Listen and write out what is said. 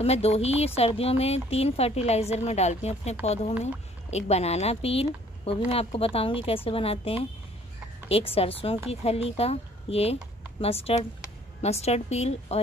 तो मैं दो ही सर्दियों में 3 फर्टिलाइज़र में डालती हूँ अपने पौधों में। एक बनाना पील, वो भी मैं आपको बताऊंगी कैसे बनाते हैं, एक सरसों की खली का ये मस्टर्ड पील, और।